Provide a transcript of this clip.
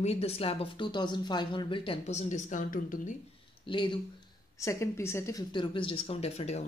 Meet the slab of 2500 bill, 10% discount ఉంటుంది. లేదు, second piece అయితే 50 రూపీస్ డిస్కౌంట్ డెఫినెట్గా.